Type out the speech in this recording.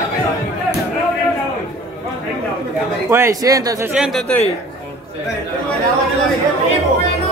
Pues siéntese, siéntese.